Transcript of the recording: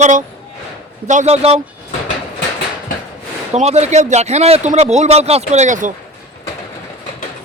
করো, যাও যাও যাও। তোমাদের কেউ দেখে না, তোমরা ভুলভাল কাজ করে গেছো।